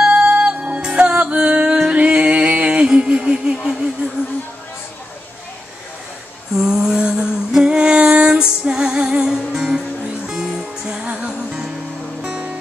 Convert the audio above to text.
Snow-covered hills, will the landslide bring you down?